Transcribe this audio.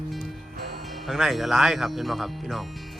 ข้างในก็หลายครับเห็นบ่ครับพี่น้อง